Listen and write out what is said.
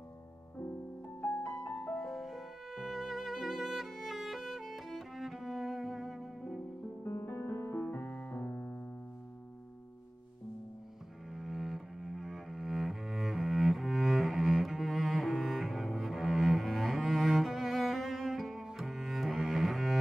(no speech)